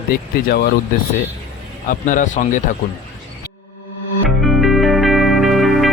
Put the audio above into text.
দেখতে যাওয়ার উদ্দেশ্যে। আপনারা সঙ্গে থাকুন।